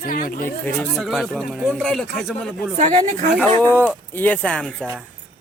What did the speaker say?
मी म्हटले घरी मग पाठवा म्हणून. कोण राहिलं खायचं मला बोल. सगळ्यांनी खाऊ. अहो, येस आहे आमचा.